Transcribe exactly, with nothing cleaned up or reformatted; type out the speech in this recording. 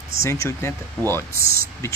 cento e oitenta watts.